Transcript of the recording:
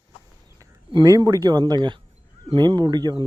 மீன் பிடிக்க வந்தேங்க. மீன் பிடிக்க.